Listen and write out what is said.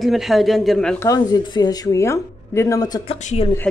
الملحة هذه ندير معلقه ونزيد فيها شوية لأن ما تطلقش هي الملحة.